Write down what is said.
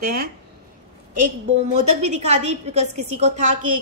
हैं। एक मोदक भी दिखा दी because किसी को था कि।